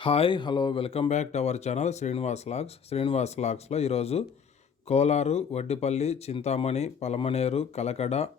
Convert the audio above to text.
Hi, hello, welcome back to our channel Srinivas vlogs. Srinivas లాగ్స్లో ఈరోజు కోలారు, వడ్డిపల్లి, చింతామణి, పలమనేరు, కలకడ,